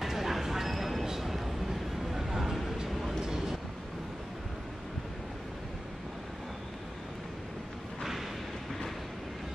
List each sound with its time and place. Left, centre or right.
0.0 s a sound: centre
2.9 s vehicle: centre
3.2 s vehicle: centre